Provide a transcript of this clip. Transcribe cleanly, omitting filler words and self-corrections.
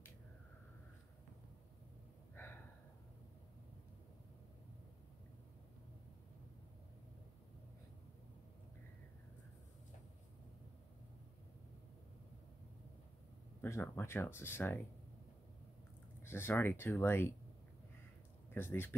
There's not much else to say. 'Cause it's already too late. Because these